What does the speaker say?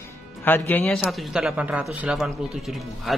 Harganya 1.887.000.